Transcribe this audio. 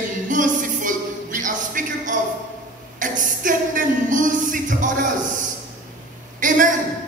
Merciful, we are speaking of extending mercy to others. Amen.